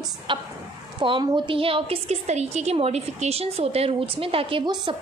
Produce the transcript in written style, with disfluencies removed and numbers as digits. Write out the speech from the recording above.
अब फॉर्म होती हैं और किस किस तरीके के मॉडिफिकेशंस होते हैं रूट्स में ताकि वो।